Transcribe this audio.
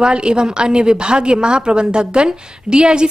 एवं अन्य विभागीय महाप्रबंधकगण, डीआईजी।